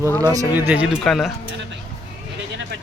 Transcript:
बाजूला सगळी त्याची दुकानं.